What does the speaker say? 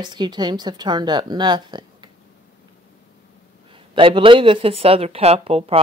Rescue teams have turned up nothing. They believe that this other couple